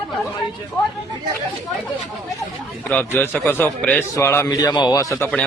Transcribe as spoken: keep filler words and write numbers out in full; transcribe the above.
મિત્રો, આપ જોઈ શકો છો, પ્રેસ વાળા મીડિયામાં હોવા છતાં પણ.